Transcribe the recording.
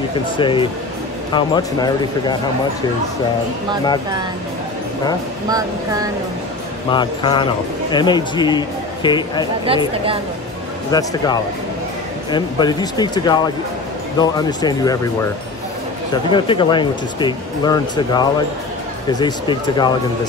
You can say how much, and I already forgot how much is. Magkano. Huh? Magkano. Magkano. M-A-G-K-A. That's Tagalog. That's Tagalog. But if you speak Tagalog, they'll understand you everywhere. So if you're going to pick a language to speak, learn Tagalog, because they speak Tagalog in the